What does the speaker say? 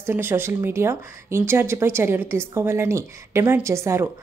Social media ఇన్ఛార్జిపై చర్యలు తీసుకోవాలని demand చేశారు.